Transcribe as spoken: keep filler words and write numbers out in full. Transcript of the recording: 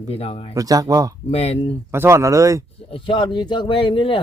พี่น้องไอ้ รถจักรบ่ แม่น มาซ่อนเอาเลย ชอนอยู่จักแม่งนี่แหละ.